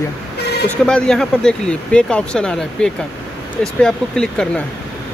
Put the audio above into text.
उसके बाद यहाँ पर देख लीजिए पे का ऑप्शन आ रहा है, पे का, इस पर आपको क्लिक करना है।